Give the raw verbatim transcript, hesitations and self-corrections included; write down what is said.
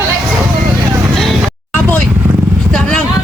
Aboy! Isda lang.